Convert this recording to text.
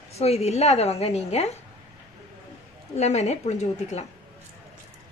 So இது இல்லாதவங்க நீங்கள் லெமனே புழிஞ்சு ஊற்றிக்கலாம்.